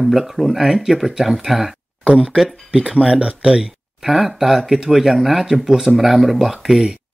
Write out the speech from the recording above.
រំលឹកខ្លួនឯងជាប្រចាំថា កុំគិតពីខ្មែរដទៃ ថាតើគេធ្វើយ៉ាងណាចំពោះសម្រាមរបស់គេ។